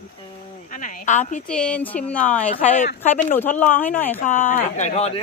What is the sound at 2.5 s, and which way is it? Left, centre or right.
Speech, left.